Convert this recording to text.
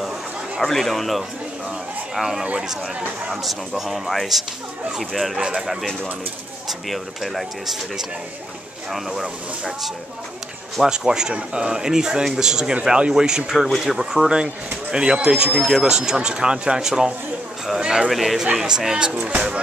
I really don't know. I don't know what he's going to do. I'm just going to go home, ice, and keep it elevated like I've been doing to be able to play like this for this game. I don't know what I'm going to practice yet. Last question. Anything, this is again evaluation period with your recruiting. Any updates you can give us in terms of contacts at all? Not really. It's really the same schools everybody.